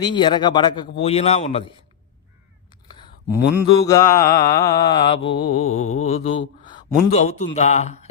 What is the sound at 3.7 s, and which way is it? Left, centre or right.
Mantra, centre.